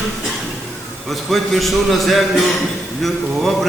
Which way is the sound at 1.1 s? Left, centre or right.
Centre.